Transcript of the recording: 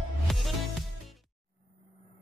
(no speech)